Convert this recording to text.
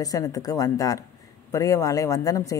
தரிசனத்துக்கு வந்தார். பெரியவாளை வந்தனம்.